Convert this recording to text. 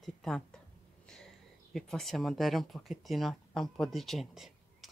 Tanto vi possiamo dare un pochettino a un po' di gente.